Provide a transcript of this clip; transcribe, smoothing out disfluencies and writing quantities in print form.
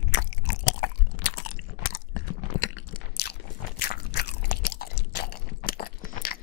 (no speech)